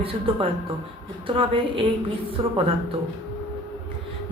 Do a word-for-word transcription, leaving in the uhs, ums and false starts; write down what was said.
বিশুদ্ধ পদার্থ। উত্তর হবে এই মিশ্র পদার্থ।